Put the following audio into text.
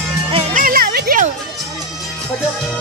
Eh, nak video.